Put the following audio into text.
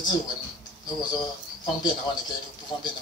日文，如果说方便的话，你可以录；不方便的。